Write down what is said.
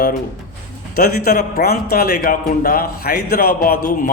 తదితర ప్రాంతాలే కాకుండా హైదరాబాదు.